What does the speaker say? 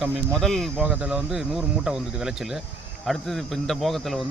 கம்மி. முதல் போகத்தில் வந்து 100 மூட்டை வந்தது விளைச்சல். அடுத்தது இப்போ இந்த போகத்தில் வந்து.